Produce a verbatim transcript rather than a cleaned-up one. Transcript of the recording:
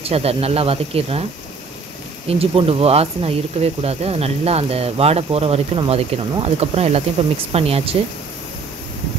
அதை நல்லா வதக்கிடுறேன். இஞ்சி பூண்டு வாசனை இருக்கவே கூடாது. அது நல்லா அந்த வாடை போகிற வரைக்கும் நம்ம வதக்கிடணும். அதுக்கப்புறம் எல்லாத்தையும் இப்போ மிக்ஸ் பண்ணியாச்சு.